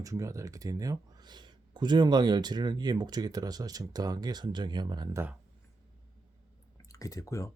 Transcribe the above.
중요하다 이렇게 되어 있네요. 구조용강의 열처리는 이의 목적에 따라서 적당하게 선정해야만 한다. 이렇게 됐고요.